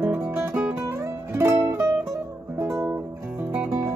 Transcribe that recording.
(no speech)